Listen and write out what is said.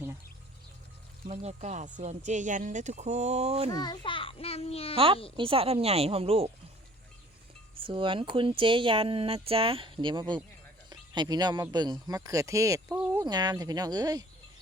นะ บรรยากาศสวนเจยันเด้อทุกคน สระน้ำใหญ่ ครับ มีสระน้ำใหญ่พร้อมลูก สวนคุณเจยันนะจ๊ะ เดี๋ยวมาเบิ่ง ให้พี่น้องมาเบิ่งมะเขือเทศ โอ้ งามแท้พี่น้องเอ้ย